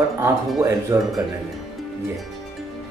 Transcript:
और आंखों को एब्जॉर्ब करने में ये।